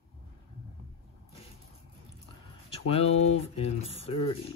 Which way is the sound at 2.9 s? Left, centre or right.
Centre.